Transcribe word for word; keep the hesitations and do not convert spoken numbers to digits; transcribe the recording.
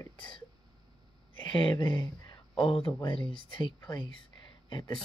Having all the weddings take place at the